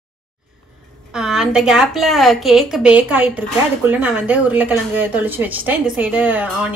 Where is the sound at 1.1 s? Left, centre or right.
Centre.